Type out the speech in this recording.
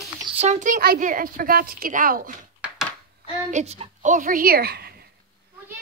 Something I forgot to get out. It's over here.